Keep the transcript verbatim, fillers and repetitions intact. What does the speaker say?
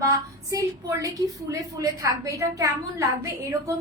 বা সিল্ক পরলে কি ফুলে ফুলে থাকবে, এটা কেমন লাগবে, এরকম।